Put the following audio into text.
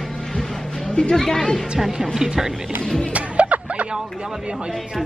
He just got it. Turn him. Keep turning it. Hey, y'all be on YouTube.